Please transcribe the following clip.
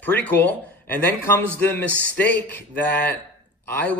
Pretty cool. And then comes the mistake that I